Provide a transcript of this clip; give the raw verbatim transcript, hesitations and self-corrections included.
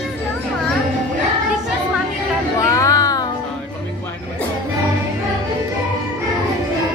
Because mommy can. Wow! Ah, pamingwahe naman.